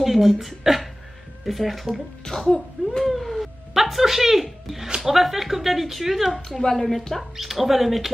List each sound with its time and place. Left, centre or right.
0.0 s speech: centre
2.4 s throat clearing: left
3.1 s a sound: centre
5.0 s speech: centre
6.6 s a woman's voice: centre
7.2 s speech: centre